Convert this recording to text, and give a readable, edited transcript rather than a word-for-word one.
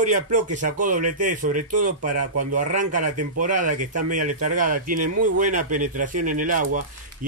Plo, que sacó doble T, sobre todo para cuando arranca la temporada, que está media letargada, tiene muy buena penetración en el agua. Y